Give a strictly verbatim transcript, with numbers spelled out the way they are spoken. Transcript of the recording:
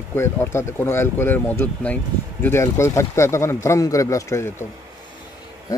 অর্থাৎ কোনো অ্যালকোহলের মজুদ নাই। যদি অ্যালকোহল থাকতো এতক্ষণ ধরম করে ব্লাস্ট হয়ে যেত। হ্যাঁ।